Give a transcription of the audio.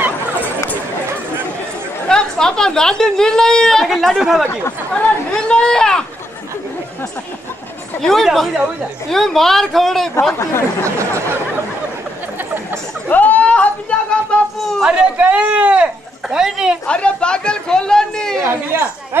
ए पापा, लाडू नी लाई। अरे लाडू खावा गयो। अरे नी लाई। यूं ही मार खवड़े फालतू। ओ हबलिया का बापू। अरे कई? कई नी। अरे बागल खोलो नी। ए, हगलिया।